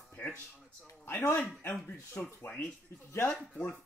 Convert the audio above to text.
Pitch. I know I MLB Show 20. You can get like fourth.